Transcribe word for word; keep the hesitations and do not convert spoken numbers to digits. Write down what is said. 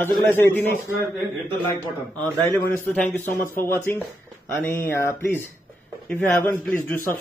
आजको लागि चाहिँ यति नै। Subscribe and hit the like button. अँ, दाइले भने जस्तो, thank you so much for watching. अनि please, if you haven't, please do.